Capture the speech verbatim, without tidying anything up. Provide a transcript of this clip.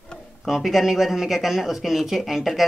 Copy करने के बाद हमें क्या करना है, उसके नीचे एंटर कर।